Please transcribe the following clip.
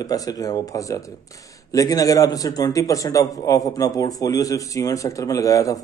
पैसे जो है वो फंस जाते। लेकिन अगर आपने सिर्फ 20% ऑफ अपना पोर्टफोलियो सिर्फ सीमेंट सेक्टर में लगाया था।